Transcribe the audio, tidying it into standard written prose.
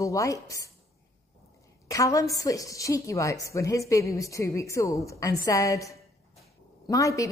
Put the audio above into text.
Wipes. Callum switched to CheekyWipes when his baby was 2 weeks old and said, "My baby